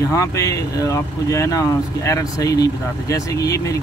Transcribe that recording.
यहाँ पे आपको जो है ना उसकी एरर सही नहीं बताते। जैसे कि ये मेरी।